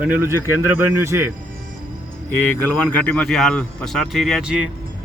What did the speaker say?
બનેલું જે કેન્દ્ર બન્યું છે એ ગલવાન ઘાટીમાંથી હાલ પસાર થઈ રહ્યા છીએ.